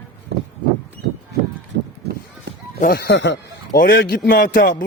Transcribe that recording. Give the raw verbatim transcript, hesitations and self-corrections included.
Oraya gitme ata.